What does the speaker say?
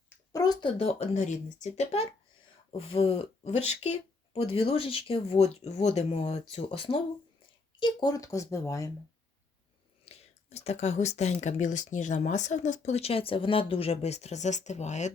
Просто до однорідності. Тепер в вершки по 2 ложечки вводимо цю основу і коротко збиваємо. Ось така густенька білосніжна маса у нас виходить, вона дуже швидко застиває.